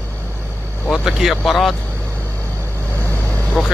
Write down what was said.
Отакий апарат. Трохи.